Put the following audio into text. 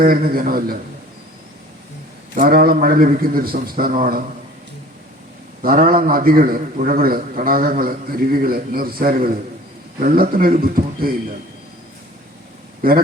ജനമല്ല. ധാരാളം മഴ ലഭിക്കുന്നൊരു സംസ്ഥാനമാണ്. ധാരാളം നദികൾ, പുഴകൾ, തടാകങ്ങൾ, അരുവികൾ, നീർച്ചാലുകൾ. വെള്ളത്തിനൊരു ബുദ്ധിമുട്ടേ ഇല്ല.